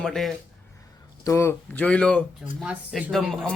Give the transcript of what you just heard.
માટે. તો જોઈ લો. જો મસ્ત. એકદમ.